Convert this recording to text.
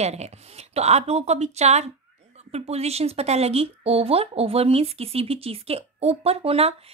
है। तो आप लोगों को अभी चार प्रीपोजिशंस पता लगी। Over, over means किसी भी चीज़ के ऊपर होना।